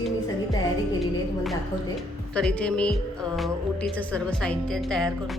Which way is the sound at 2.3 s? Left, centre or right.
Centre.